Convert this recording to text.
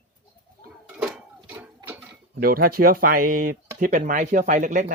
เดี๋ยวถ้าเชื้อไฟที่เป็นไม้เชื้อไฟเล็กๆ